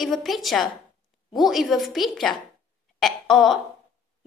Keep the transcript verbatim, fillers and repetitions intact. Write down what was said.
Is a picture. What is a picture? Or.